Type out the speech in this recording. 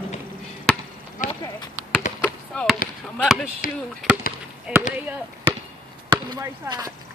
Okay, so I'm about to shoot a layup from the right side.